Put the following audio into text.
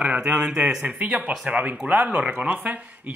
Relativamente sencillo, pues se va a vincular, lo reconoce y